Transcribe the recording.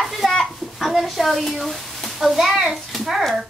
After that, I'm going to show you, oh, there's her.